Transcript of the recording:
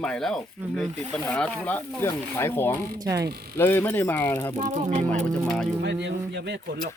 ใหม่แล้วผมเลยติดปัญหาธุระเรื่องขายของ ใช่ เลยไม่ได้มานะครับผมช่วงปีใหม่ว่าจะมาอยู่ ไม่เดี๋ยวยังไม่ขนหรอก